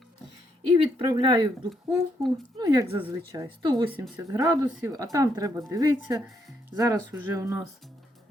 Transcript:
І відправляю в духовку, ну, як зазвичай, 180 градусів, а там треба дивитися. Зараз уже у нас.